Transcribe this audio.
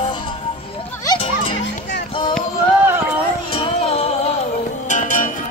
Oh, oh, oh.